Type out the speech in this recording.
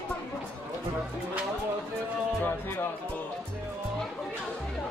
들어가세요.